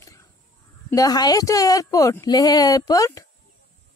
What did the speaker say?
The highest airport, Leh Airport.